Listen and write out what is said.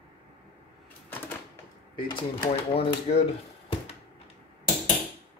18.1 is good.